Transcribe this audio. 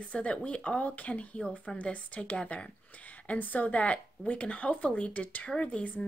So that we all can heal from this together, and so that we can hopefully deter these